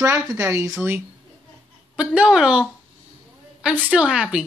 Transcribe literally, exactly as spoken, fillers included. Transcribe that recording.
Distracted that easily. But know it all, I'm still happy.